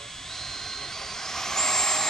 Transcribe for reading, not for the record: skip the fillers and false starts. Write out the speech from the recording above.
(no speech)